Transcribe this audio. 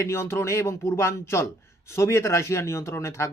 নিয়ন্ত্রণে এবং পূর্বাঞ্চল সোভিয়েত রাশিয়ার নিয়ন্ত্রণে থাকবে।